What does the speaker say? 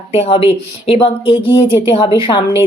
হবে এবং এগিয়ে যেতে হবে সামনে।